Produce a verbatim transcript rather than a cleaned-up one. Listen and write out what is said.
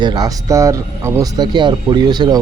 রাস্তার অবস্থা কি আর পরিবেশের।